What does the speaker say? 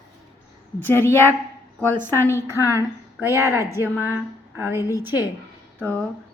ઝરિયા કોલસાની ખાણ કયા રાજ્યમાં આવેલી છે? તો